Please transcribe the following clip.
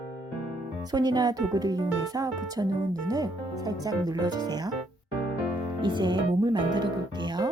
손이나 도구를 이용해서 붙여놓은 눈을 살짝 눌러주세요. 이제 몸을 만들어 볼게요.